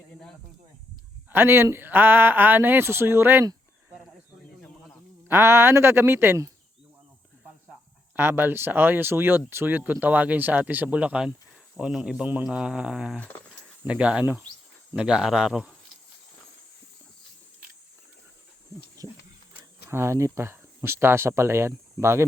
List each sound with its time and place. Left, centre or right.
1.3 s speech: right
5.3 s speech: right
8.1 s speech: right; by 12.2 s centre
12.2 s speech: right
13.4 s a sound: centre
13.8 s speech: centre
19.0 s a sound: right
19.9 s speech: right